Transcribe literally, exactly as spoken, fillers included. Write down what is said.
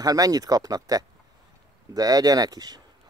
Hát mennyit kapnak te? De egyenek is.